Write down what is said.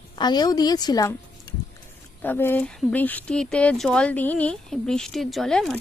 আগেও দিয়েছিলাম, তবে বৃষ্টিতে জল দিইনি, বৃষ্টির জলে মাটি।